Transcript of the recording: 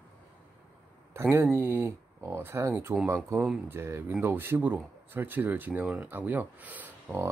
당연히 사양이 좋은 만큼 이제 윈도우 10으로 설치를 진행을 하고요.